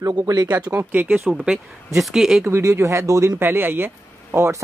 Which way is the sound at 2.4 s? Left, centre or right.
Right.